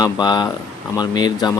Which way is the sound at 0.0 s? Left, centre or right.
Centre.